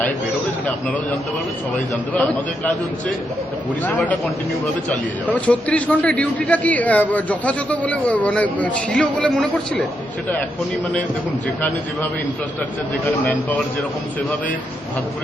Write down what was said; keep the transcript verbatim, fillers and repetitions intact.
রায় বেরোবে সেটা আপনারাও জানতে পারবেন, সবাই জানতে পারবে। আমাদের কাজ হচ্ছে পরিষেবাটা কন্টিনিউভাবে চালিয়ে যাওয়া। তবে ছত্রিশ ঘন্টার ডিউটিটা কি আহ, যথাযথ বলে আহ, মানে ছিল বলে মনে করছিলে? সেটা এখনই মানে দেখুন, যেখানে যেভাবে ইনফ্রাস্ট্রাকচার, যেখানে ম্যান পাওয়ার যেরকম, সেভাবে ভাগ করে।